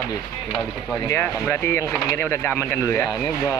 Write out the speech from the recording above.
Habis, tinggal di situ aja. Dia berarti yang pinggirnya udah kita amankan dulu ya? Ya, ini udah.